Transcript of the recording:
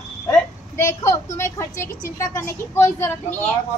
हैं? देखो, तुम्हें खर्चे की चिंता करने की कोई जरूरत नहीं है।